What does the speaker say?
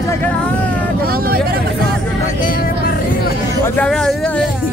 Voltea a ver, ahí.